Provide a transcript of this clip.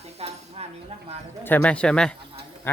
เสียงกลาง15 นิ้วนะมาแล้วเด้อ ใช่ไหมใช่ไหม